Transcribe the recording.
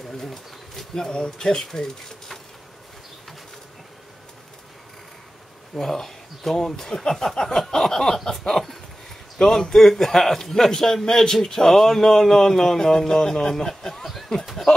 No, test page. Well, don't do that. Use that magic touch. Oh, no, no, no, no, no, no, no.